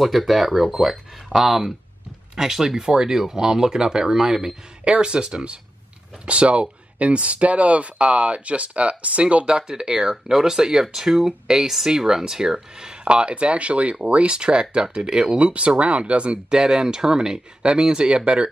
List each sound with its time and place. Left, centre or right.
0.0 s speech: centre
4.8 s speech: right
9.7 s speech: right
13.0 s speech: right
16.4 s speech: right